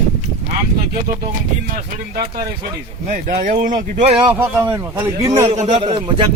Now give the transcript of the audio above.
આમ તો કહેતો તો હું ગિરનાર છોડીને દાતારે છોડી દઉં. નહીં, એવું ન કીધું હોય, એવા ફાંકા મારીમાં. ખાલી ગિરનાર કે દાતાર. મજાક.